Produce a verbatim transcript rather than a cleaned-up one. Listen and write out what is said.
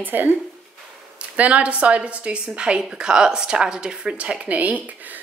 Then I decided to do some paper cuts to add a different technique.